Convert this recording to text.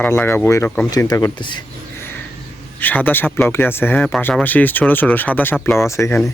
লাগাবো এরকম চিন্তা করতেছি। সাদা শাপলাও কি আছে? হ্যাঁ, পাশাপাশি ছোট ছোট সাদা শাপলাও আছে এখানে।